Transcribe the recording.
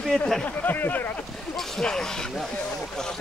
Peter.